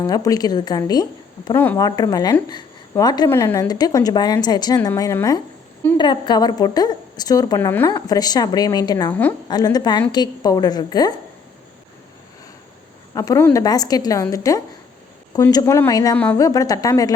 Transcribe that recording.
புளிக்கிறதுக்காண்டி. அப்புறம் வாட்டர்மெலன் வந்துட்டு கொஞ்சம் பேலன்ஸ் ஆகிடுச்சுன்னா இந்த மாதிரி நம்ம ரேப் கவர் போட்டு ஸ்டோர் பண்ணோம்னா ஃப்ரெஷ்ஷாக அப்படியே மெயின்டைன் ஆகும். அதில் வந்து pan cake powder இருக்குது. அப்புறம் இந்த பேஸ்கெட்டில் வந்துட்டு கொஞ்சம் போல் மைதா மாவு, அப்புறம் தட்டாம்பயிரில்.